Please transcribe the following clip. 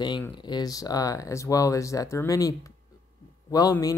Thing is as well is that there are many well-meaning